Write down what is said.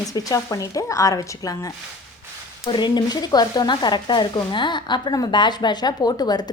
ஸ்விட்ச் ஆஃப் பண்ணிவிட்டு ஆற வச்சுக்கலாங்க. ஒரு 2 நிமிஷத்துக்கு வறுத்தோன்னா கரெக்டாக இருக்குங்க. அப்புறம் நம்ம பேட்ச் பேட்சாக போட்டு வறுத்து.